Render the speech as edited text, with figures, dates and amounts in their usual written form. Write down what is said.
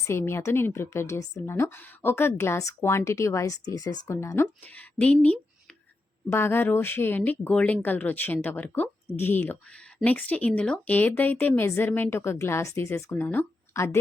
సేమియాతో నేను ప్రిపేర్ చేస్తున్నాను. ఒక glass quantity wise తీసేసుకున్నాను. దీన్ని బాగా రోస్ట్ చేయండి గోల్డెన్ కలర్ వచ్చేంత వరకు ఘీలో. నెక్స్ట్ ఇందులో ఏదైతే మెజర్మెంట్ ఒక గ్లాస్ తీసేసుకున్నానో అదే.